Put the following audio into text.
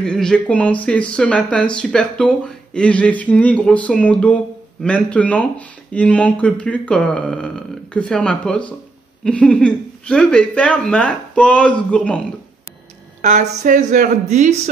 J'ai commencé ce matin super tôt et j'ai fini grosso modo maintenant. Il ne manque plus que faire ma pause. Je vais faire ma pause gourmande. À 16h10,